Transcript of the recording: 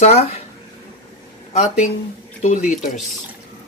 Sa ating 2 liters.